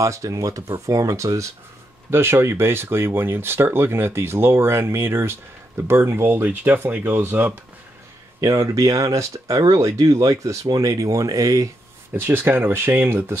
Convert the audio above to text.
And what the performance is. It does show you basically when you start looking at these lower end meters, the burden voltage definitely goes up. You know, to be honest, I really do like this 181A. It's just kind of a shame that the